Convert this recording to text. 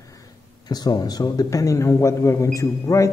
and so on. So depending on what we are going to write,